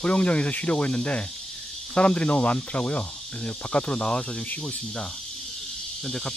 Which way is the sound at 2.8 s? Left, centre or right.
Left.